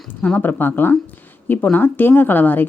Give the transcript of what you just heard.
நம்ம அப்புறம் பார்க்கலாம். இப்போ நான் தேங்காய் கலவை.